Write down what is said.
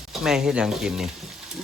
แม่เฮ็ดหยังกินนี่?